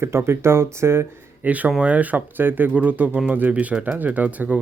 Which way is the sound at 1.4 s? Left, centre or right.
Centre.